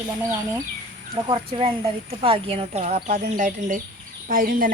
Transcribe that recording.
തന്നെ ഞാൻ ഇവിടെ കുറച്ച് വെണ്ട വിത്ത് പാകിയാണ് കേട്ടോ. അപ്പോൾ അത് ഉണ്ടായിട്ടുണ്ട്. അപ്പോൾ അതിനും തന്നെ.